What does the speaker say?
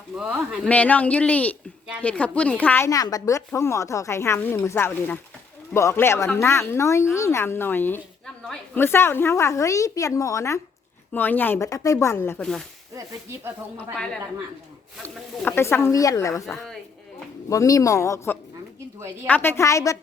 บ่ให้มัน แม่น้องยุลิเฮ็ดข้าวปุ้นขายน้ำบัดเบิดของหมอทอไข่หำนี่มื้อเช้านี่นะ บอกแล้วว่าน้ำน้อยน้ำน้อย น้ำน้อย มื้อเช้านี่ฮะว่าเฮ้ยเปลี่ยนหมอนะหมอใหญ่บัดเอาไปบันล่ะเพิ่นว่า เอื้อยไปจิบเอาธงมาไปตักน้ำ มันบุ เอาไปสังเวียนแล้วว่าซะ เลย บ่มีหมอ มันกินถ้วยเดียว เอาไปขายเบิด